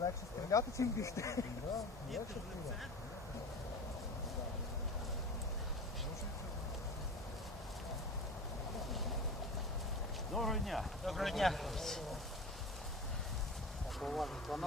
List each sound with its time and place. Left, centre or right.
0.5 s speech: left
10.3 s speech: centre
14.0 s speech: centre